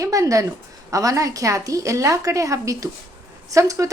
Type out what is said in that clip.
ಬಂದನು. ಅವನ ಖ್ಯಾತಿ ಎಲ್ಲ ಕಡೆ ಹಬ್ಬಿತು. ಸಂಸ್ಕೃತ.